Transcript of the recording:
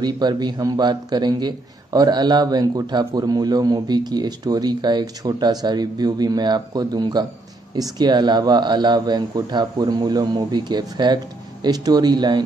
पर भी हम बात करेंगे और अला वैकुंठपुरमुलो मूवी की स्टोरी का एक छोटा सा रिव्यू भी मैं आपको दूंगा। इसके अलावा अला वैकुंठपुरमुलो मूवी के fact, story line.